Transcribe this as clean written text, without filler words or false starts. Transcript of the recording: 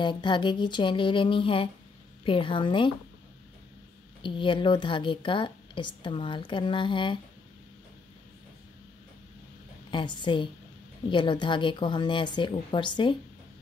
Black धागे की chain ले लेनी है। फिर हमने येलो धागे का इस्तेमाल करना है। ऐसे येलो धागे को हमने ऐसे ऊपर से।